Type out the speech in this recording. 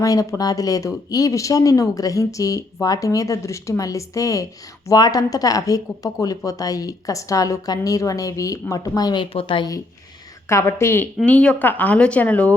బలమైన పునాది లేదు. ఈ విషయాన్ని నువ్వు గ్రహించి వాటి మీద దృష్టి మళ్ళిస్తే వాటంతట అవే కుప్పకూలిపోతాయి. కష్టాలు, కన్నీరు అనేవి మటుమాయమైపోతాయి. కాబట్టి నీ యొక్క ఆలోచనలు.